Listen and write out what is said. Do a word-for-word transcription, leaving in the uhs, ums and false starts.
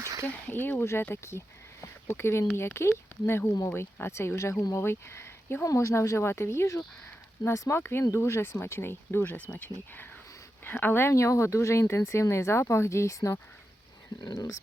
І вже такі. Поки він м'який, не гумовий, а цей вже гумовий, його можна вживати в їжу. На смак він дуже смачний, дуже смачний. Але в нього дуже інтенсивний запах, дійсно.